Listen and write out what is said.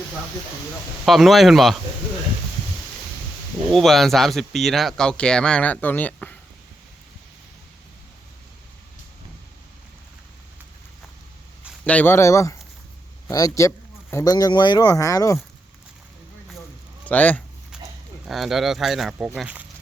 30 ปีแล้ว พร้อมหน่วยเพิ่นบ่ โอ้ประมาณ30 ปีนะเก่าแก่มากนะต้นนี้ ได้บ่ได้บ่ ให้เก็บให้เบิ่งจังไว้ดูหาดู ใส่ เดี๋ยวเราไทยหน้าปกนะ